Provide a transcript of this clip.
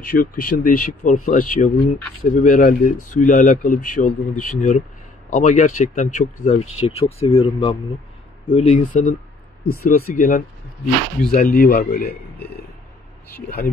Açıyor, kışın değişik formda açıyor. Bunun sebebi herhalde suyla alakalı bir şey olduğunu düşünüyorum. Ama gerçekten çok güzel bir çiçek. Çok seviyorum ben bunu. Böyle insanın ısırası gelen bir güzelliği var böyle. Hani.